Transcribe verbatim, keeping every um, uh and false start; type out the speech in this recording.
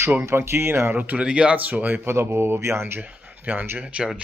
In panchina, rottura di cazzo e poi dopo piange, piange, c'ha ragione.